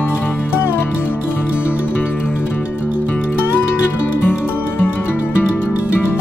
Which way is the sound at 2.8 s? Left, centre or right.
Right.